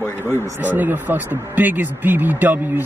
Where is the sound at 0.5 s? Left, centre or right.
Right.